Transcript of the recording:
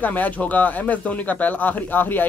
का मैच होगा, MS Dhoni का पहला आखिरी।